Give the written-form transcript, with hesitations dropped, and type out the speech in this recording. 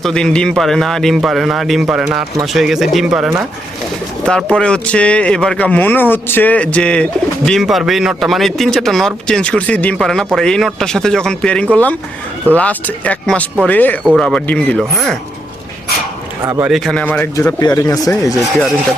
এতদিন ডিম পারে না, ডিম পারে না, ডিম পারে না, 8 মাস হয়ে গেছে ডিম পারে না। তারপরে হচ্ছে এবারকার মনে হচ্ছে যে ডিম পারবে এই নটটা, মানে 3-4টা নর চেঞ্জ করছি, ডিম পারে না। পরে এই নটটার সাথে যখন পেয়ারিং করলাম, লাস্ট 1 মাস পরে ওরা আবার ডিম দিল। হ্যাঁ, আবার এখানে আমার এক জোড়া পেয়ারিং আছে, এই যে পেয়ারিংটা।